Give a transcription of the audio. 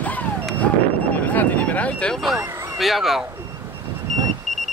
Ja, dan gaat hij niet meer uit, hè, of wel? Bij jou wel?